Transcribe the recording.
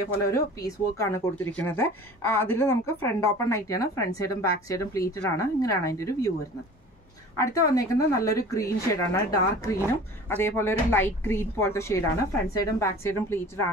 ഇതേപോലെ ഒരു piece work ആണ് കൊടുത്തിരിക്കുന്നത്. അതിൽ നമുക്ക് ഫ്രണ്ട് ഓപ്പൺ നൈറ്റിയാണ്. ഫ്രണ്ട് സൈഡും ബാക്ക് സൈഡും പ്ലീറ്റഡ് ആണ്. ഇങ്ങനെയാണ് അതിന്റെ ഒരു വ്യൂ വരുന്നത്. അടുത്ത വന്നേക്കുന്നത് നല്ലൊരു ഗ്രീൻ ഷെയ്ഡാണ്. ഡാർക്ക് ഗ്രീനും അതേപോലെ ഒരു ലൈറ്റ് ഗ്രീൻ പോലത്തെ ഷെയ്ഡാണ്. ഫ്രണ്ട് സൈഡും ബാക്ക് സൈഡും പ്ലീറ്റഡ് ആണ്.